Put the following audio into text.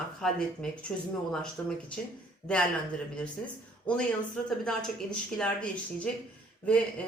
Halletmek, çözüme ulaştırmak için değerlendirebilirsiniz. Onun yanı sıra tabii daha çok ilişkilerde işleyecek ve